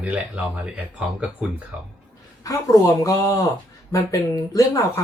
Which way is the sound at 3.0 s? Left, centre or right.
Left.